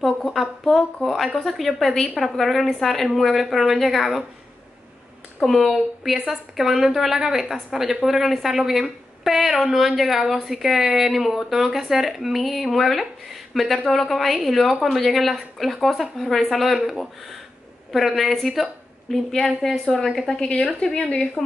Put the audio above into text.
Poco a poco. Hay cosas que yo pedí para poder organizar el mueble, pero no han llegado. Como piezas que van dentro de las gavetas para yo poder organizarlo bien. Pero no han llegado, así que ni modo. Tengo que hacer mi mueble, meter todo lo que va ahí y luego cuando lleguen las cosas, pues organizarlo de nuevo. Pero necesito limpiar este desorden que está aquí, que yo lo estoy viendo y es como...